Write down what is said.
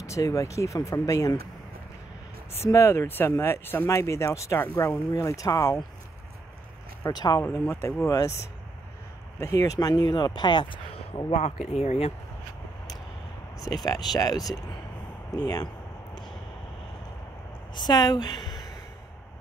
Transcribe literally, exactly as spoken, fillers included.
To uh, keep them from being smothered so much. So maybe they'll start growing really tall, or taller than what they was. But here's my new little path or walking area. See if that shows it. Yeah. So.